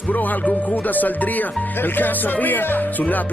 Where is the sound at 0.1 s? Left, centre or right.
Left.